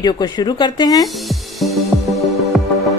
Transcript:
Video को शुरू करते हैं।